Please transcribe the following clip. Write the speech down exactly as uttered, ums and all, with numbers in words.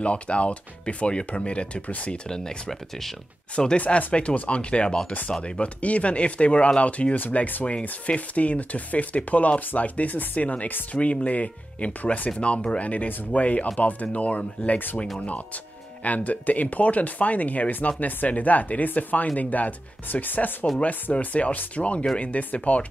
Locked out before you're permitted to proceed to the next repetition. So this aspect was unclear about the study, but even if they were allowed to use leg swings, fifteen to fifty pull-ups, like this is still an extremely impressive number, and it is way above the norm, leg swing or not. And the important finding here is not necessarily that, it is the finding that successful wrestlers, they are stronger in this department.